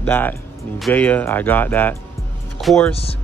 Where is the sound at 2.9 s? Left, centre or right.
Centre.